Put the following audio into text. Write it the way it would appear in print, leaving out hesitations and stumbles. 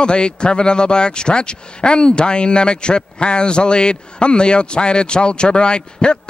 They curve into the back stretch, and Dynamic Trip has the lead. On the outside, it's Ultra Bright. Here